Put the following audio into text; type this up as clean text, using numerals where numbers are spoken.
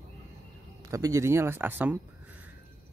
Tapi jadinya las asam.